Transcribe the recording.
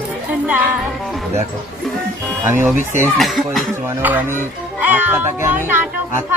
না। দেখো, আমি অভি সেন্সলেস করে দিচ্ছি, মানে ওর আমি আত্মাটাকে আমি আত্মা।